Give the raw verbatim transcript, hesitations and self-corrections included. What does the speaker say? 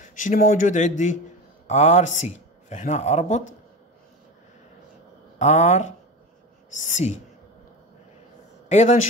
شنو موجود عندي؟ R C، فهنا اربط R C. أيضا.